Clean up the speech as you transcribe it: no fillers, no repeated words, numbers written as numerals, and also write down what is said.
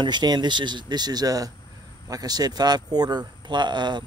Understand this is like I said, 5/4